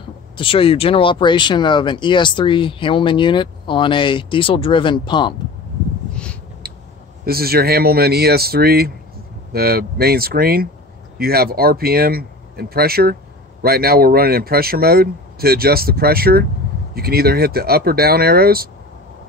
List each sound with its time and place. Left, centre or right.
0.4 s speech: left
7.2 s speech: right